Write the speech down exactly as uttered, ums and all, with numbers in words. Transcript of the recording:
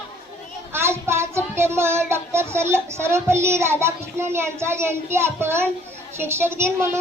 आज पाच September doctor Sarvepalli Radhakrishnan यांचा जयंती आपण शिक्षक दिन म्हणून.